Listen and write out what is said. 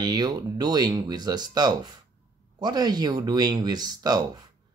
You doing with the stove? What are you doing with stove?